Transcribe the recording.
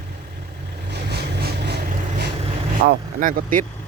เอาอันนั้นก็ติด